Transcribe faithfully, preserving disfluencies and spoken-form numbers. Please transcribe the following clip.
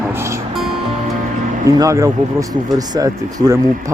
I nagrał po prostu wersety, które mu.